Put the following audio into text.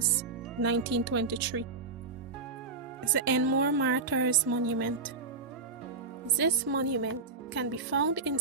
1923. The Enmore Martyrs Monument. This monument can be found in